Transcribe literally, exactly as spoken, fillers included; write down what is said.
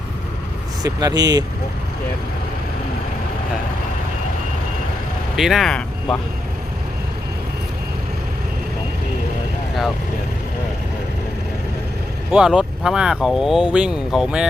สิบนาที หกเจ็ด ปีหน้าบ่ สองปีเออได้ ครับ เจ็ดเออเออยังยังยัง เพราะว่ารถพม่าเขาวิ่งเขาไม่